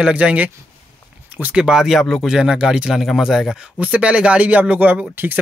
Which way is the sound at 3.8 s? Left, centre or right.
Right.